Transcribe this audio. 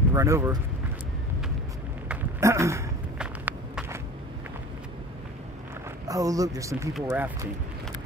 Run over. Oh, look, there's some people rafting.